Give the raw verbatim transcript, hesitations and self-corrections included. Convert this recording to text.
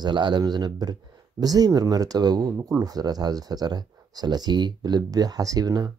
ዘለኣለም ዝነብር፣ ብዘይምርመር ጥበቡ ንኩሉ ፍጥረታት ዝፈጠረ፣ ስለቲ ብልቢ ሓሲብና።